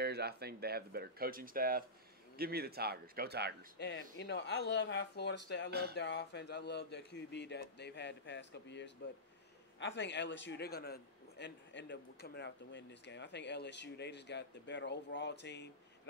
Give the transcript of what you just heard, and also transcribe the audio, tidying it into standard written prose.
I think they have the better coaching staff. Give me the Tigers. Go Tigers. And, you know, I love how Florida State, I love their offense. I love their QB that they've had the past couple years. But I think LSU, they're going to end up coming out to win this game. I think LSU, they just got the better overall team. And